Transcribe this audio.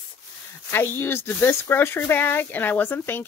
I used this grocery bag and I wasn't thinking.